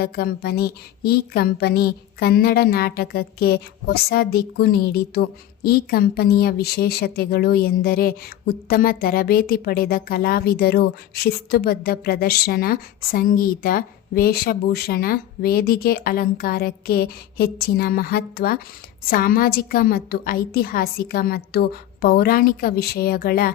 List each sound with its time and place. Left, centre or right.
0.0 s a woman's voice: left